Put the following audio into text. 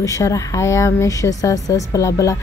Sharaxayaa meesha saas saas, blah blah.